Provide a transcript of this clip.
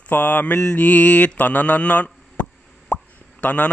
Family. Tanananan. Tanana.